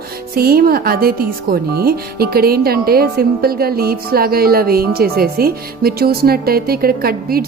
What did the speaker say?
Same అదే తీసుకొని ఇక్కడ ఏంటంటే సింపుల్గా లీవ్స్ లాగా ఇలా వేయించేసేసి మీరు చూసినట్టయితే ఇక్కడ కట్ బీడ్స్.